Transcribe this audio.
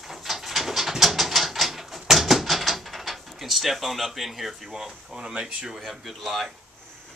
You can step on up in here if you want. I want to make sure we have good light.